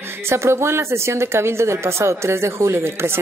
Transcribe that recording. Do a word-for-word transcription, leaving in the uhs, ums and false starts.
Se aprobó en la sesión de Cabildo del pasado tres de julio del presente.